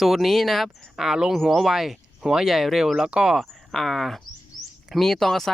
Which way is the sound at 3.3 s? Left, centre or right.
Centre.